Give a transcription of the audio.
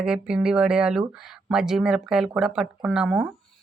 అలాగే పిండి వడియాలు, మజ్జిగ మిరపకాయలు కూడా పట్టుకున్నాము.